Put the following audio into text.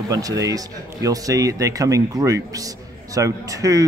A bunch of these, you'll see they come in groups. So two